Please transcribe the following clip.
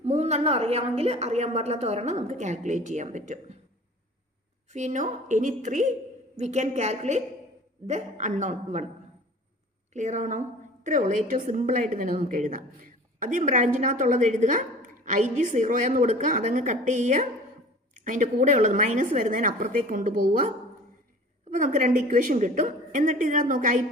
മൂന്നെണ്ണം അറിയാമെങ്കിൽ അറിയാൻ പാടില്ലാത്ത ഒരെണ്ണം നമുക്ക് കാൽക്കുലേറ്റ് ചെയ്യാൻ പറ്റും. If you know any three, we can calculate the unknown one. Clear ആണോ? ഇത്രയേ ഉള്ളൂ. ഏറ്റവും സിമ്പിളായിട്ട് തന്നെ നമുക്ക് എഴുതാം. ആദ്യം ബ്രാഞ്ചിനകത്തുള്ളത് എഴുതുക. IG 0 എന്ന് കൊടുക്കുക. അതങ്ങ് കട്ട് ചെയ്യുക. അതിന്റെ കൂടെ ഉള്ളത് മൈനസ് വരുന്നതിന് അപ്പുറത്തേക്ക് കൊണ്ടുപോവുക. അപ്പോൾ നമുക്ക് രണ്ട് ഇക്വേഷൻ കിട്ടും. എന്നിട്ട് ഇതിനകത്ത് നോക്കാം. ഐ.